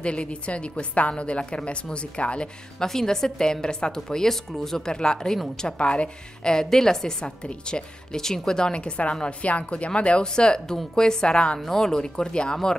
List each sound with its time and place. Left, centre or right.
0.0 s a woman's voice: left
2.8 s a woman's voice: centre
11.6 s speech: centre